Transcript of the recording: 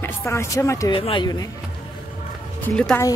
Mek setengah jam dhewe mlayune. Dilut ae.